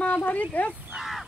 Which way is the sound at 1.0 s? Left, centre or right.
Centre.